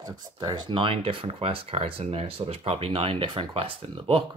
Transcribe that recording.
There's 9 different quest cards in there, so there's probably 9 different quests in the book,